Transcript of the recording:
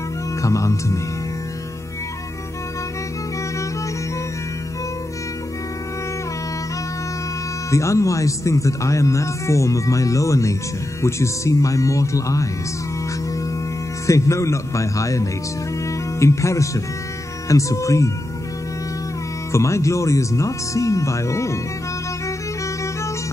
Come unto me. The unwise think that I am that form of my lower nature which is seen by mortal eyes. They know not my higher nature, imperishable and supreme. For my glory is not seen by all.